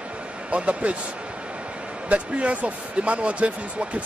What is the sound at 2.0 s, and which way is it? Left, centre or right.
Speech, right.